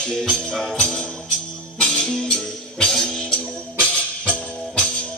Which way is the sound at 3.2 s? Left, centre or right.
Centre.